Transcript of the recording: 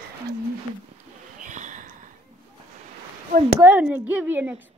We're going to give you an